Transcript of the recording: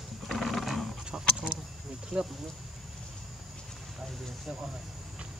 ឆក់ចូលវាធ្លាប់នោះហើយវាធ្លាប់អស់ហើយ។